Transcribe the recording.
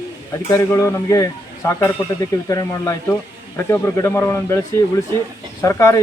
ಅಧಿಕಾರಿಗಳು ನಮಗೆ ಸಹಕಾರ ಕೊಟ್ಟದ್ದಕ್ಕೆ ವಿತರಣೆ ಮಾಡಲಾಯಿತು. ಪ್ರತಿಯೊಬ್ಬರು ಗಿಡ ಮರಗಳನ್ನು ಬೆಳೆಸಿ ಉಳಿಸಿ ಸರ್ಕಾರ.